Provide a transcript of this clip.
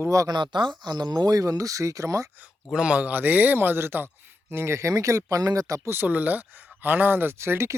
உருவாக்கினா தான் அந்த நோய் வந்து சீக்கிரமாக குணமாகும். அதே மாதிரி தான் நீங்கள் கெமிக்கல் பண்ணுங்க, தப்பு சொல்லலை. ஆனால் அந்த செடிக்கு.